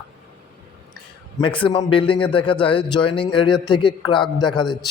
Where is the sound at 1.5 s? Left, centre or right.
Centre.